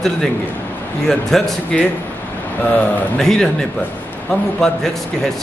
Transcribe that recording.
देंगे कि अध्यक्ष के नहीं रहने पर हम उपाध्यक्ष के हैसियत।